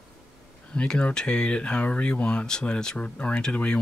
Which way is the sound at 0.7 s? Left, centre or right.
Left.